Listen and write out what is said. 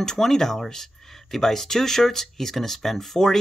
$20. If he buys two shirts, he's going to spend 40.